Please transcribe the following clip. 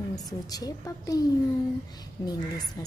શું છે? પપૈયું. ને ઇંગ્લિશમાં.